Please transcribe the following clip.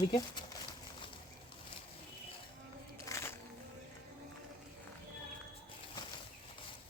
দিকে।